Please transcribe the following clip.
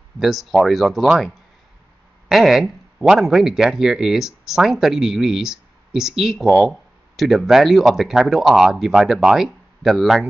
this horizontal line. And what I'm going to get here is sine 30 degrees is equal to the value of the capital R divided by the length.